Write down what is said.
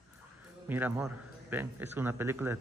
Mira, amor, ven, es una película de